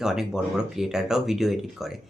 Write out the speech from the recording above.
অনেক বড় বড় ক্রিয়েটাররাও ভিডিও এডিট করে।